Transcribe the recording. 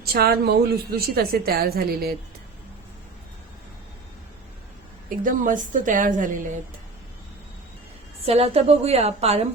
छान मऊ लुसलुशीत असे तयार झालेले आहेत, एकदम मस्त तयार झालेले आहेत. चला तर बघूया.